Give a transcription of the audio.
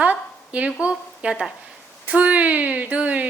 일곱, 여덟. 둘, 둘.